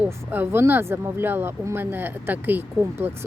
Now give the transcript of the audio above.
Вона замовляла у мене такий комплекс.